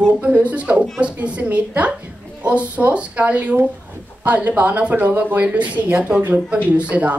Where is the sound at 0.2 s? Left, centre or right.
Right.